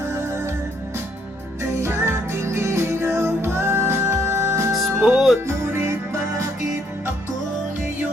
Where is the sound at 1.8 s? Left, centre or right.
Right.